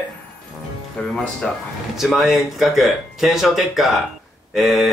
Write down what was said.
食べました。 1万円企画検証結果。